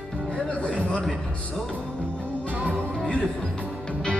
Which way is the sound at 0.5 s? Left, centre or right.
Left.